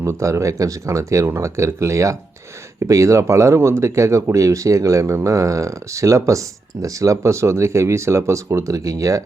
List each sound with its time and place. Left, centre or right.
0.0 s speech: right